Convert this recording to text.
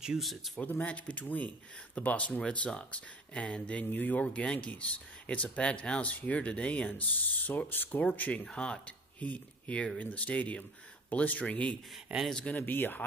Massachusetts for the match between the Boston Red Sox and the New York Yankees. It's a packed house here today and scorching hot heat here in the stadium, blistering heat, and it's going to be a high.